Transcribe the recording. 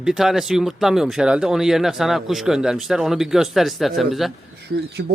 Bir tanesi yumurtlamıyormuş herhalde. Onun yerine sana kuş göndermişler. Onu bir göster istersen bize. Şu iki.